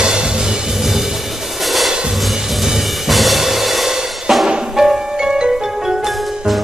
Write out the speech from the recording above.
(no speech)